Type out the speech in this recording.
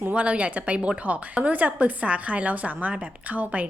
มมติว่าเราอยากจะไปโบท็อกเราไม่รู้จะปรึกษาใครเราสามารถแบบเข้าไป